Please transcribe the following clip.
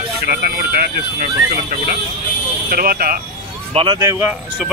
ఇక్కడ రథాన్ని కూడా తయారు చేస్తున్నారు భక్తులంతా కూడా. తర్వాత బలదేవ.